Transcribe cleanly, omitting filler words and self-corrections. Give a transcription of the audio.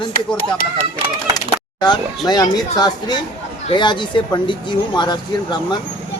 विनंती करते आपल्या तालुक्यातल्या. मैं अमित शास्त्री, गया जी से पंडित जी हूँ, महाराष्ट्रियन ब्राह्मण।